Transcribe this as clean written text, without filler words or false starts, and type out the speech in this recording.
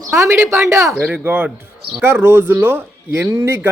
మామిడి పండు. Very good. ఒక రోజులో ఎన్ని